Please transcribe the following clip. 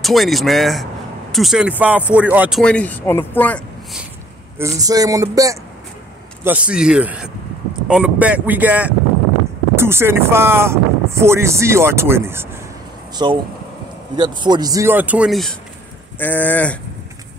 20s, man. 275 40 R20s on the front. It's the same on the back. Let's see here. On the back, we got 275 40 ZR20s. So you got the 40 ZR20s and